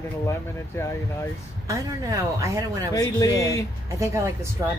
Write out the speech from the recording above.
And a lemon Italian ice. I don't know. I had it when I was a kid. Lee. I think I like the strawberry.